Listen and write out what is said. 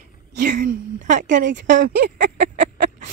You're not going to come here.